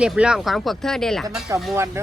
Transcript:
เรียบร้องของพวกเธอเด้ล่ะ แต่มันก็ม่วนเด้อ